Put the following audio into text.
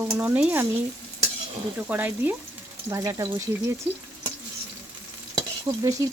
উনুনেই আমি দুটো কড়াই দিয়ে ভাজাটা বসিয়ে দিয়েছি। খুব বেশি।